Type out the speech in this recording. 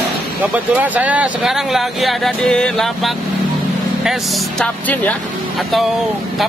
Kebetulan saya sekarang lagi ada di lapak es capcin ya, atau.